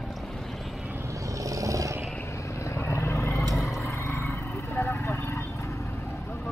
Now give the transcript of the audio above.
Dito na lang po.